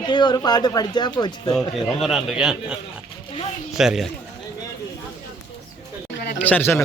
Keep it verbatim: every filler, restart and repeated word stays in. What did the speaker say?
ஒரு பாட்டு படிச்சா போச்சு. ஓகே, ரொம்ப நன்றிங்க. சரியா, சரி, சொல்லுங்க.